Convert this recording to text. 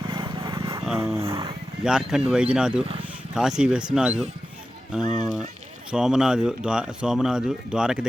Jharkhand Vaidyanath, Kashi Vishwanath, Somnath, Dwaraka.